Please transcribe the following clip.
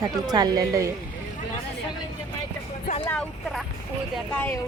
साठी चाललेलो आहे. चला उतरा. उद्या काय.